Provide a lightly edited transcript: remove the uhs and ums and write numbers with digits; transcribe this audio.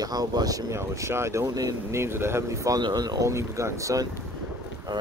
Yahweh Shem Yahushai, the only names of the Heavenly Father and the only begotten Son.